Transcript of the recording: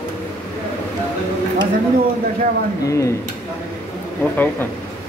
Ufa, ufa.